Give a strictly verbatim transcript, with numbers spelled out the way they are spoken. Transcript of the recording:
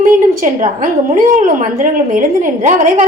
மீண்டும் சென்றார். அங்கு முனிவர்களும் மந்திரங்களும் எழுந்து நின்று அவரை.